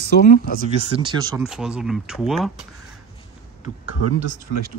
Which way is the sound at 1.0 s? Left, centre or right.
Centre.